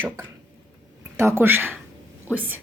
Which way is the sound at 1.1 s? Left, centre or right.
Right.